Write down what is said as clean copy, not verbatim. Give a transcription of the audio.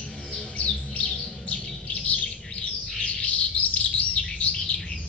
(no speech)